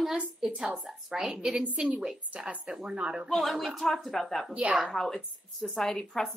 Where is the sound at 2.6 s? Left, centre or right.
Right.